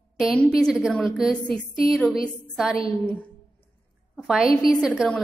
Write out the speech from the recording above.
10 piece எடுக்கிறவங்களுக்கு 60 rupees, sorry, 5 piece எடுக்கிறவங்களுக்கு.